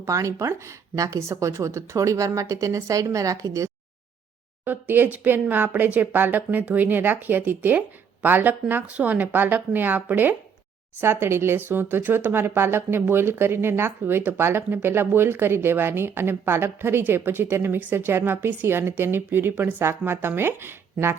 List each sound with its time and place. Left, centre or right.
0.0 s a woman's voice: right
4.6 s speech: right
11.0 s speech: right